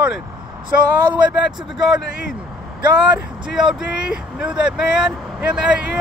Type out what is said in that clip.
So all the way back to the Garden of Eden. God, G-O-D, knew that man, M-A-N,